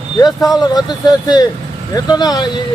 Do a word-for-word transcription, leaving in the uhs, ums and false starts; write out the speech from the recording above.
వీసాలు రద్దు చేసి రిటర్న్.